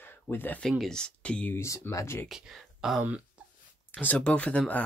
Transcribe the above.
with their fingers to use magic. So both of them are